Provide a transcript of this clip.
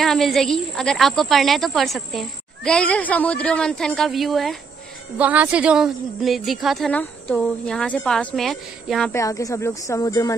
यहाँ मिल जाएगी, अगर आपको पढ़ना है तो पढ़ सकते हैं। गाइस समुद्र मंथन का व्यू है, वहां से जो दिखा था ना, तो यहाँ से पास में है, यहाँ पे आके सब लोग समुद्र।